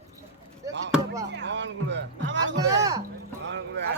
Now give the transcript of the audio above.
மாமன் கூட. அண்ணா. மாமன் கூட.